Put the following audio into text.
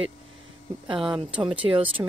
Tomatillos,